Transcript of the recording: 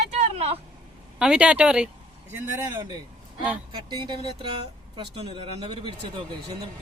അമ്മി ടാറ്റ പറ. പക്ഷെ എന്താ പറയാ, കട്ടിങ് ടൈമിൽ എത്ര പ്രശ്നമൊന്നുമില്ല. രണ്ടുപേര് പിടിച്ചത് നോക്ക്. പക്ഷെ എന്താ?